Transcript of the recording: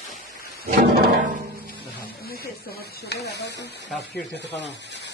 اونی که استفاده شده رو اول کفگیر تیت خانم.